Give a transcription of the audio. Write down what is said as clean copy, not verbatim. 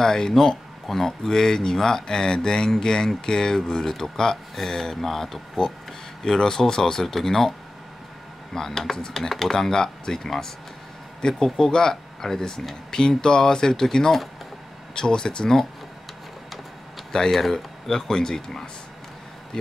体のこの上には、電源ケーブルとか、まあ、あとここ、いろいろ操作をする時の、まあ、なんていうんですかね、ボタンがついてます。で、ここが、あれですね、ピントを合わせる時の調節のダイヤルがここについてます。で、